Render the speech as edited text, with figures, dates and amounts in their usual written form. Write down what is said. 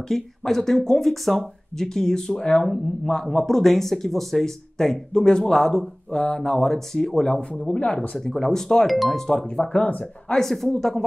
Aqui, mas eu tenho convicção de que isso é uma prudência que vocês têm. Do mesmo lado, na hora de se olhar um fundo imobiliário, você tem que olhar o histórico, né? Histórico de vacância. Ah, esse fundo está com